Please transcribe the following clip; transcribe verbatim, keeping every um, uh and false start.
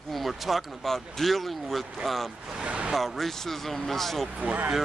Whom are talking about dealing with um, uh, racism and so forth. There